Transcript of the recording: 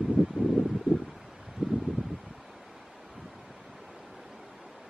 (no speech)